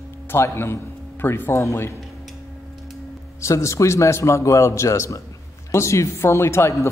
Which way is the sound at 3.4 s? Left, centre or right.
Left.